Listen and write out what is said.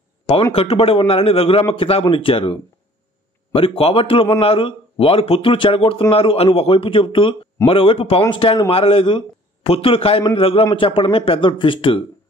పవన్ కట్టుబడి ఉన్నారని రఘురామ కితాబునిచ్చారు. మరి కోవర్టులు ఉన్నారు, వారు పొత్తులు చెడగొడుతున్నారు అని ఒకవైపు చెబుతూ మరోవైపు పవన్ స్టాండ్ మారలేదు, పొత్తులు ఖాయమని రఘురామ చెప్పడమే పెద్ద ట్విస్ట్.